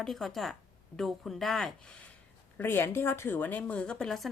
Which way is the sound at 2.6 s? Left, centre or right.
Left.